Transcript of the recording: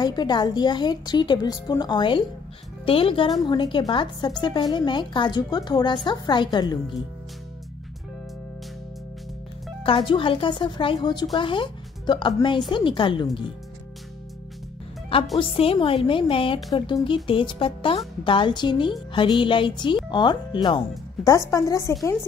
पे डाल दिया है 3 टेबलस्पून ऑयल। तेल गरम होने के बाद सबसे पहले मैं काजू को थोड़ा सा फ्राई कर लूँगी। काजू हल्का सा फ्राई हो चुका है तो अब मैं इसे निकाल लूँगी। अब उस सेम ऑयल में मैं ऐड कर दूंगी तेज पत्ता, दालचीनी, हरी इलायची और लौंग। 10-15 सेकेंड्स।